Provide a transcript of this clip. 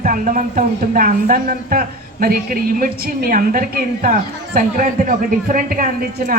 అందమంతా ఉంటుంది. ఆ అందాన్నంతా మరి ఇక్కడ ఇమిడ్చి మీ అందరికీ ఇంత సంక్రాంతిని ఒక డిఫరెంట్గా అందించిన.